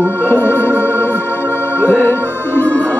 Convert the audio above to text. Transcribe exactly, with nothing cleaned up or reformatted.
Questa.